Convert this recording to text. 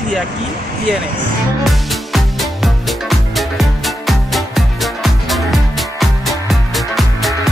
Y aquí tienes.